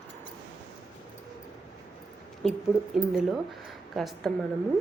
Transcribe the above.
ఇప్పుడు ఇందులో కాస్త మనము